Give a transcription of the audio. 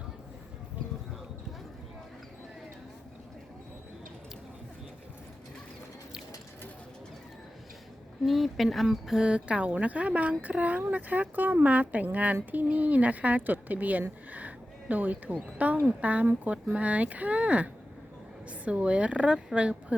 นี่เป็นอำเภอเก่านะคะ บางครั้งนะคะก็มาแต่งงานที่นี่นะคะ จดทะเบียน โดยถูกต้องตามกฎหมายค่ะ สวยเลิศเลอเพ